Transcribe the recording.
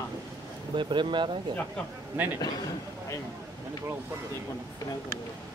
भाई फ्रेम में आ रहा है क्या? नहीं, मैंने थोड़ा ऊपर एक मिनट।